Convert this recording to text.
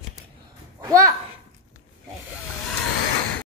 What? Wait.